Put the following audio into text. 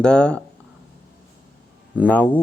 ನಾವು.